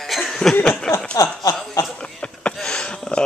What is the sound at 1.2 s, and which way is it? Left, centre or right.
Chuckle, left.